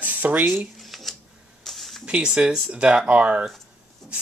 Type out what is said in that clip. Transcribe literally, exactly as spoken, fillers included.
Three pieces that are